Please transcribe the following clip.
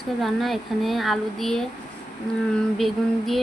রান্না এখানে আলু দিয়ে, বেগুন দিয়ে।